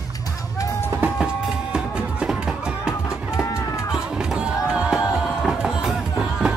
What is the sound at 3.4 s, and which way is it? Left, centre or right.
Music, left.